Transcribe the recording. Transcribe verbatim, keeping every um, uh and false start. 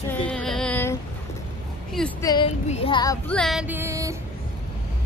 Houston, we have landed.